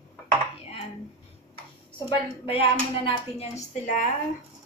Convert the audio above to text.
Ayan. So, bayaan muna natin yan sila.